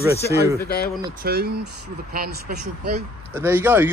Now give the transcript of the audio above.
Sit over there on the tombs with a can of special brew. And there you go.